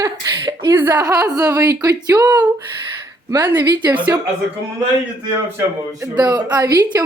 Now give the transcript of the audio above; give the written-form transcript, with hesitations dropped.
І за газовий котел. У мене Вітя все. А за комунальні то я взагалі мовчу. Да, а Вітя.